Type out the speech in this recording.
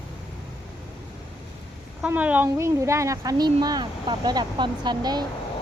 เข้ามาลองวิ่งดูได้นะคะ นิ่มมาก ปรับระดับความชันได้